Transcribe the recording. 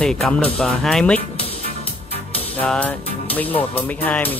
Thể cắm được hai mic. Đấy, mic 1 và mic 2 mình.